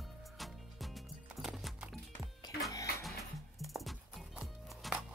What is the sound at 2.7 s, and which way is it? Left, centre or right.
Music, left.